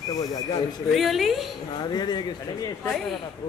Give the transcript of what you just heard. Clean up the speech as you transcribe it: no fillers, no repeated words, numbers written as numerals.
हो जाएगा। रियली? हाँ, रियली एक स्टेप।